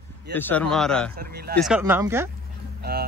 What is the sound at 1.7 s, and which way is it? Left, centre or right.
Speech, centre.